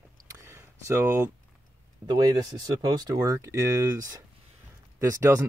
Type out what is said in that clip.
So the way this is supposed to work is this doesn't